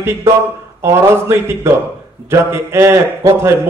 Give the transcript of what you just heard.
দল, অরাজনৈতিক দল, যাকে এক কথায়।